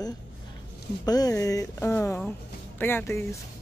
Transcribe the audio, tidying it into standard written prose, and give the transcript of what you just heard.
But they got these.